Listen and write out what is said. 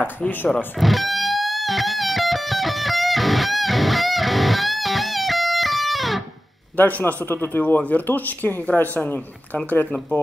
Так, еще раз. Дальше у нас тут идут его вертушечки, играются они конкретно по